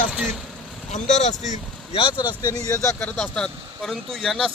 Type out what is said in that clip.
असतील, आमदार असतील, याच रस्त्याने ये जा करत असतात, परंतु यांना.